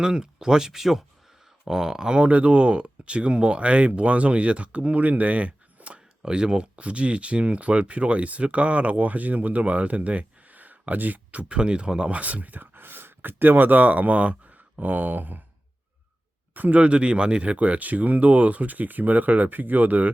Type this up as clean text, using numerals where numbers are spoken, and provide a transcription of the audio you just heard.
구하십시오. 아무래도 지금 뭐 아이 무한성 이제 다 끝물인데 이제 뭐 굳이 지금 구할 필요가 있을까라고 하시는 분들 많을 텐데 아직 두 편이 더 남았습니다. 그때마다 아마 품절들이 많이 될 거예요. 지금도 솔직히 귀멸의 칼날 피규어들.